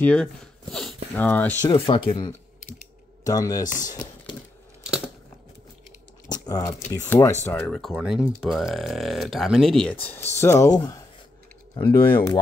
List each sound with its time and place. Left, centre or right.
0.0 s speech: centre
1.7 s speech: left
4.8 s biting: centre
6.2 s a sound: centre
6.9 s speech: centre